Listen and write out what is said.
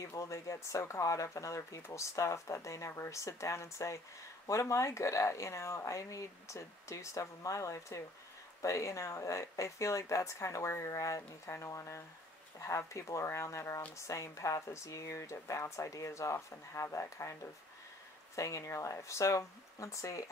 People, they get so caught up in other people's stuff that they never sit down and say, what am I good at? You know, I need to do stuff with my life too. But, you know, I feel like that's kind of where you're at, and you kind of want to have people around that are on the same path as you to bounce ideas off and have that kind of thing in your life. So, let's see.